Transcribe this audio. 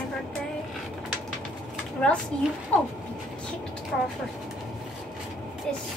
Birthday. Or else you will be kicked off of this.